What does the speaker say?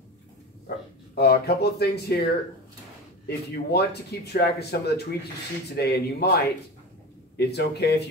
A couple of things here. If you want to keep track of some of the tweets you see today, and you might, it's okay if you